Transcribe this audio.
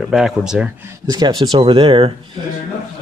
Backwards there. This cap sits over there.